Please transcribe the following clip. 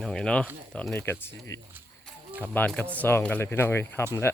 น้องเอ้ยเนาะ ตอนนี้ก็สิกลับบ้านกลับซองกันเลยพี่น้องเอ้ย ค่ำแล้ว